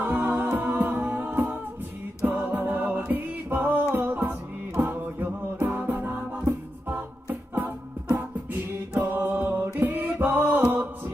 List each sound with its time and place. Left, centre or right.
0.0 s music: right
8.9 s music: right